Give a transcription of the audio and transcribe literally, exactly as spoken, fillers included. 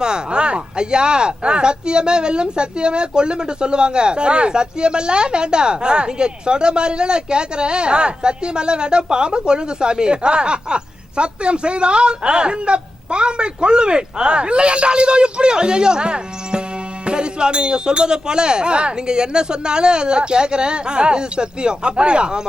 ஆமா. ஐயா, சத்தியமே வெல்லும், சத்தியமே கொல்லும் என்று சொல்லுவாங்க. சத்தியமெல்லாம் வேண்டாம், நீங்க சொல்ற மாதிரி எல்லாம் நான் கேக்குறேன். சத்தியமெல்லாம் வேண்டாம், பாம்பை கொல்லுங்க சாமி. சத்தியம் செய்தால் இந்த பாம்பை கொல்லுவேன், இல்லை என்றால் இதோ இப்படி. ஐயோ, சரி சுவாமி, நீங்க சொல்வதை போல நீங்க என்ன சொன்னாலும் அதை கேக்குறேன். இது சத்தியம். அப்படியா? ஆமா.